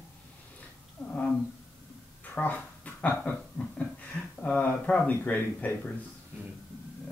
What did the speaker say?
Probably grading papers. Mm-hmm.